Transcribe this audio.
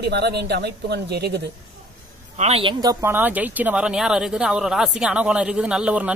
வர வேண்டிய அமைப்பு கொஞ்சம் இருக்குது. ஆனால் எங்கே போனாலும் ஜெயிச்சுன்னு வர நேரம் இருக்குது. அவர் ராசிக்கு அனுகூலம் இருக்குது. நல்ல ஒரு.